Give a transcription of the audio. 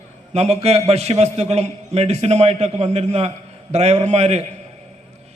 നമുക്ക് ഭക്ഷ്യവസ്തുക്കളും മെഡിസിനുമായിട്ടൊക്കെ വന്നിരുന്ന ഡ്രൈവർമാർ.